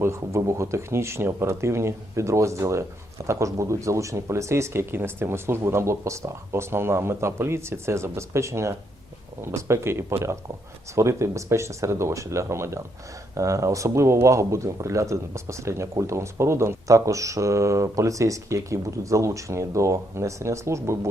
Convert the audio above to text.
Вибухотехнічні, оперативні підрозділи, а також будуть залучені поліцейські, які нестимуть службу на блокпостах. Основна мета поліції – це забезпечення безпеки і порядку, створити безпечне середовище для громадян. Особливу увагу будемо приділяти безпосередньо культовим спорудам. Також поліцейські, які будуть залучені до несення служби,